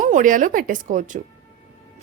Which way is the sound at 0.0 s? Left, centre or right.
Right.